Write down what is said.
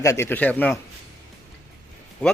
Agad ito, sir, no? Huwag.